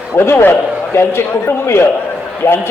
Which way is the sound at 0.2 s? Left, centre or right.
Left.